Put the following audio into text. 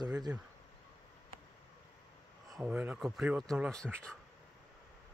Da vidim. Ovo je onako privatno vlasništvo.